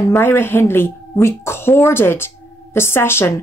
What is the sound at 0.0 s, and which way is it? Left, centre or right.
Speech, left.